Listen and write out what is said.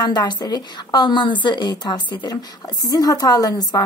Dersleri almanızı tavsiye ederim. Sizin hatalarınız var.